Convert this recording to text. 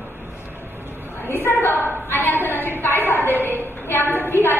निसर्ग आणि आमचं नशीब काय साथ देते हे आमचं फील.